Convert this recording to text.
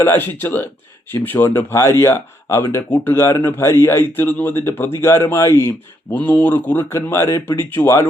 കലാശിച്ചത്. ശിംശോന്റെ ഭാര്യ അവന്റെ കൂട്ടുകാരന് ഭാര്യയായി തീർന്നു. അതിന്റെ പ്രതികാരമായി 300 കുറുക്കന്മാരെ പിടിച്ചു.